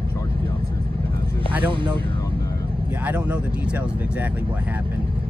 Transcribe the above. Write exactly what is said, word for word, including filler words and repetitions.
Charged the officers with the hatchet? I don't know. On the... Yeah, I don't know the details of exactly what happened.